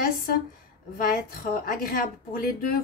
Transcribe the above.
Va être agréable pour les deux.